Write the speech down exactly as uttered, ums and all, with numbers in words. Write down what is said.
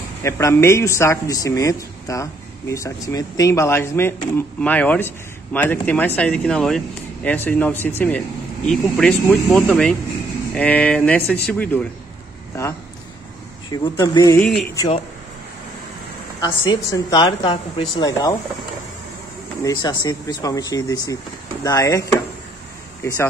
É para meio saco de cimento, tá? Meio saco de cimento. Tem embalagens maiores, mas a que tem mais saída aqui na loja é essa de novecentos mililitros. E com preço muito bom também é, nessa distribuidora, tá? Chegou também aí, gente, ó, assento sanitário, tá com preço legal. Nesse assento, principalmente aí desse da E R C, ó. Esse